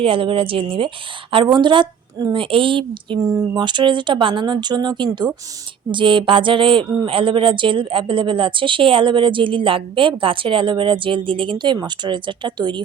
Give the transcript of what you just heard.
Aloe vera gel নেবে। আর বন্ধুরা, এই ময়শ্চারাইজারটা বানানোর জন্য কিন্তু যে বাজারে aloe vera gel available আছে সেই অ্যালোভেরা জেলই লাগবে। গাছের aloe vera gel দিলে কিন্তু এই ময়শ্চারাইজারটা তৈরি।